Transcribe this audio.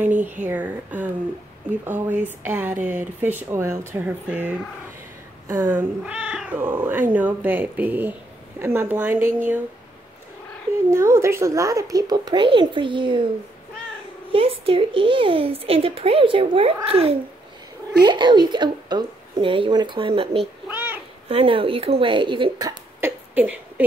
Hair. We've always added fish oil to her food. Oh, I know, baby. Am I blinding you? No, there's a lot of people praying for you. Yes, there is. And the prayers are working. Yeah, oh, you can, oh, now you want to climb up me. I know, you can wait. You can.